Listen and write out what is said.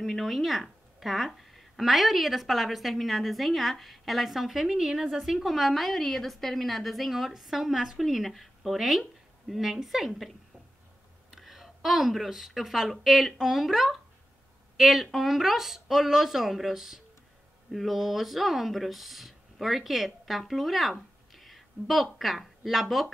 Terminou em A, tá? A maioria das palavras terminadas em A, elas são femininas, assim como a maioria das terminadas em OR são masculinas. Porém, nem sempre. Hombros, eu falo el hombro, el hombros ou los hombros? Los hombros. Por quê? Tá plural. Boca, la boca.